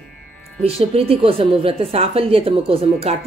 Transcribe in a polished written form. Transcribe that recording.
విష్ణుప్రీతి కోసము, వ్రత సాఫల్యతము కోసము.